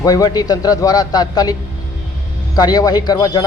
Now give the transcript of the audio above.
વહીવટી તંત્ર દ્વારા તાત્કાલિક કાર્યવાહી કરવા જણાવ્યું.